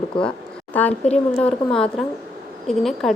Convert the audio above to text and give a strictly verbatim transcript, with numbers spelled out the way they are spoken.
കൊടുക്കുക. താല്പര്യമുള്ളവർക്ക് മാത്രം ഇതിനെ.